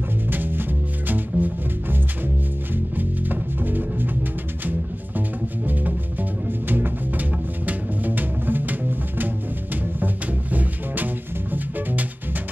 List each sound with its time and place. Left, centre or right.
0.3 s music: right
3.0 s music: right
6.7 s music: right
9.9 s music: right